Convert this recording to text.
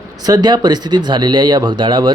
सध्या परिस्थितीत झालेल्या या भगदाडावर.